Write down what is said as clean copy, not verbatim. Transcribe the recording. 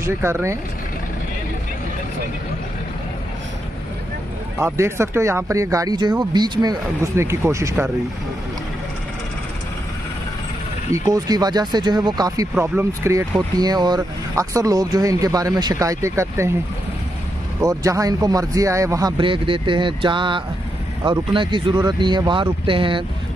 कर रहे हैं। आप देख सकते हो यहाँ पर ये गाड़ी जो है वो बीच में घुसने की कोशिश कर रही है। इकोज़ की वजह से जो है वो काफ़ी प्रॉब्लम्स क्रिएट होती हैं और अक्सर लोग जो है इनके बारे में शिकायतें करते हैं और जहाँ इनको मर्ज़ी आए वहाँ ब्रेक देते हैं, जहाँ रुकने की ज़रूरत नहीं है वहाँ रुकते हैं।